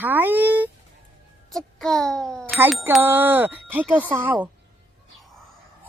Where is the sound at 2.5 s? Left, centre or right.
Centre.